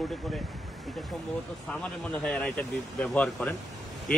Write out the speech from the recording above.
বোটে করে, এটা সম্ভবত সামারে মনে হয় এরা এটা ব্যবহার করেন।